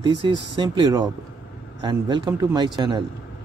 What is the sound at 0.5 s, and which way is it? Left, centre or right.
A man's voice, centre.